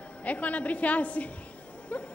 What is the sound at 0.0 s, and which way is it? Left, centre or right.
A woman's voice, left.